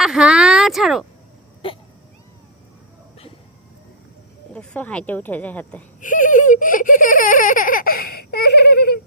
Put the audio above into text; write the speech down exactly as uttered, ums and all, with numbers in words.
হ্যাঁ ছাড়ো, দেখছো হাইটে উঠে যায় হাতে।